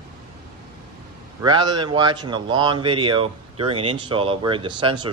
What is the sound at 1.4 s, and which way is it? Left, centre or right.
A man's voice, centre.